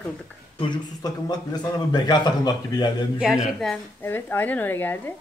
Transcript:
Takıldık. Çocuksuz takılmak bile sana bir bekar takılmak gibi geldi. Yani düşün yani. Gerçekten evet, aynen öyle geldi.